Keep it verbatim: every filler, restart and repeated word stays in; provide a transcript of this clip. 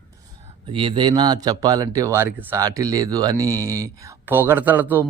ఏదైనా చెప్పాలంటే వారికి సాటి లేదు అని పొగడ్తలతో.